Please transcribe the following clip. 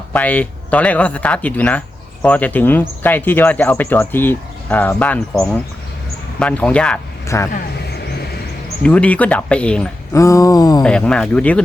ไปตอนแรกก็สตาร์ทติดอยู่นะ พอจะถึงใกล้ที่จะว่าจะเอาไปจอดที่ บ้านของญาติ ครับ ค่ะ อยู่ดีก็ดับไปเองอ่ะ โอ้ แปลกมากอยู่ดีก็